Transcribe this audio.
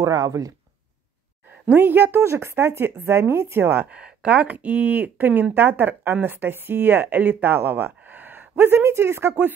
Журавль. Ну и я тоже, кстати, заметила, как и комментатор Анастасия Леталова. Вы заметили, с какой